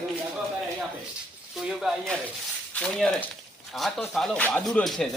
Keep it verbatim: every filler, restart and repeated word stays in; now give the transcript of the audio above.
તું અહીંયા રહે, તું અહીંયા રહે. આ તો સાલો વાદુડો છે.